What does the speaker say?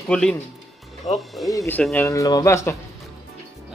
Kulin. Okay, gusto niya na lumabas to.